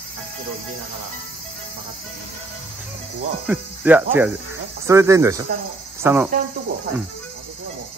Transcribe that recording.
アクセルを入れながら曲がっていく。ここは。いや、違う。ストレートエンドでしょ。下の。下のとこ。うん。あそこはもう。